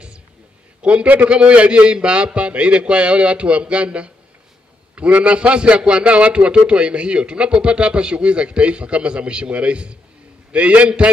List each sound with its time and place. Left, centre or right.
0.8 s a man's voice: right